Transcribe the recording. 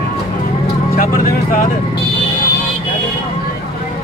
شاپر دیویں استاد۔